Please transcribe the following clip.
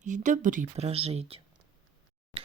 Й добрі прожить.